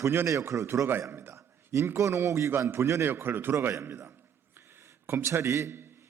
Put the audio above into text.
본연의 역할로 돌아가야 합니다. 인권옹호기관 본연의 역할로 돌아가야 합니다. 검찰이